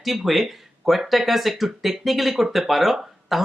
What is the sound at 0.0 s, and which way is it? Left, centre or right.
Speech, centre.